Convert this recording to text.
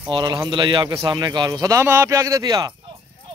और अल्हम्दुलिल्लाह ये आपके सामने कार्गो। सदाम आप क्या कितने थिया?